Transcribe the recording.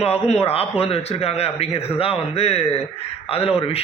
ஒரு ஆப் வந்து வச்சுருக்காங்க அப்படிங்கிறது தான் வந்து அதில் ஒரு விஷயம்.